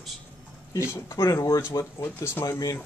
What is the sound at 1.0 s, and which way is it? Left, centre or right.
Speech, left.